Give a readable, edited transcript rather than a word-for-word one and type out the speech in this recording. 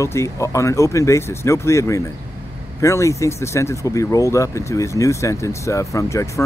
Guilty on an open basis, no plea agreement. Apparently he thinks the sentence will be rolled up into his new sentence from Judge Firman.